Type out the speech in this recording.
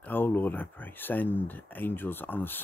Oh Lord, I pray, send angels on